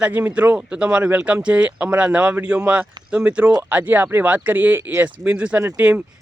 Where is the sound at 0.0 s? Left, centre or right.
Right.